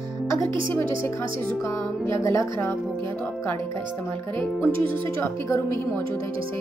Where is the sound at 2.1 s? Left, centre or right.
Left.